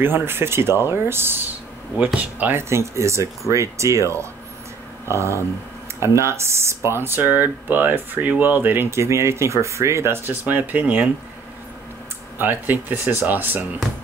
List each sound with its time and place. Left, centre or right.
0.0 s speech: right
2.1 s speech: right
2.7 s speech: right
9.0 s speech: right
12.4 s speech: right